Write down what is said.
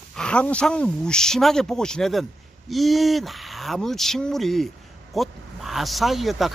항상 무심하게 보고 지내던 이 나무 식물이 곧 마사기였다.